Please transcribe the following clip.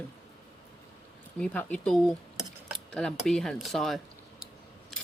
มีผักอีตู กะหล่ำปีหั่นซอย